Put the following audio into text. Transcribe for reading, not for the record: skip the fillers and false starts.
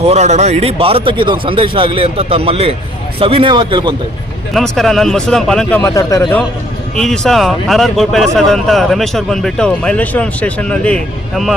ಹೋರಾಡೋಣ. ಇಡೀ ಭಾರತಕ್ಕೆ ಇದೊಂದು ಸಂದೇಶ ಆಗಲಿ ಅಂತ ತಮ್ಮಲ್ಲಿ ಸವಿನಯವಾಗಿ ಕೇಳ್ಕೊಂತ ಇದ್ದೀನಿ. ನಮಸ್ಕಾರ, ನಾನು ಮಸೂದಂ ಪಾಲಂಕ ಮಾತಾಡ್ತಾ ಇರೋದು. ಈ ದಿವಸ RR gold palace ಆದಂಥ ರಮೇಶ್ ಅವ್ರು ಬಂದುಬಿಟ್ಟು ಮಲ್ಲೇಶ್ವರಂ ಸ್ಟೇಷನ್ನಲ್ಲಿ ನಮ್ಮ.